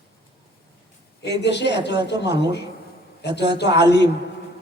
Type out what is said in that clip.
এই দেশে এত এত মানুষ, এত এত আলিম।